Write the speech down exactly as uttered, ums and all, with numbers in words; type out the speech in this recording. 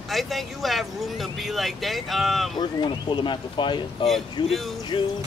I think you have room to be like that. Um, Where's the one to pull them out the fire? Uh, You- Judas, you- Jude.